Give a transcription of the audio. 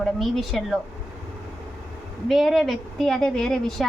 కూడా మీ విషయంలో వేరే వ్యక్తి అదే వేరే విషయాలు.